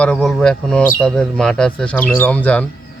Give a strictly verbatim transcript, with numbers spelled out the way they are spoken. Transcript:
আরও বলবো, এখনো তাদের মাঠ আছে, সামনে রমজান।